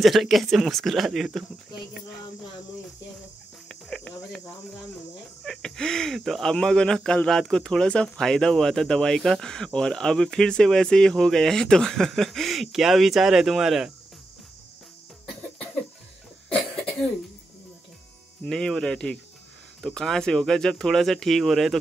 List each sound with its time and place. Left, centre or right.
0.0 s speech: centre
3.6 s cricket: centre
5.4 s speech: centre
18.5 s speech: centre